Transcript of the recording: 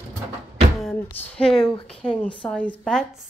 Two king size beds.